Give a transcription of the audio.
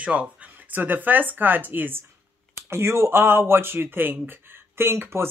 Off. So the first card is, you are what you think. Think positive.